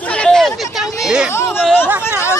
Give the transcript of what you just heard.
ليه؟ وإحنا.